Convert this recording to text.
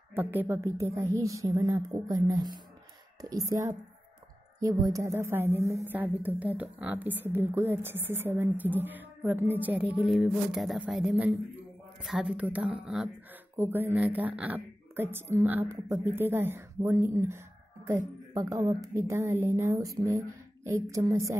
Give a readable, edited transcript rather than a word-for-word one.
पक्के पपीते का ही सेवन आपको करना है। तो इसे आप, ये बहुत ज़्यादा फ़ायदेमंद साबित होता है, तो आप इसे बिल्कुल अच्छे से सेवन कीजिए और अपने चेहरे के लिए भी बहुत ज़्यादा फ़ायदेमंद साबित होता है। आपको करना क्या, आपको पपीते का वो पका हुआ पपीता लेना है, उसमें एक चम्मच से।